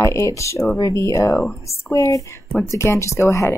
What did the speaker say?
IH over VO squared. Once again, just go ahead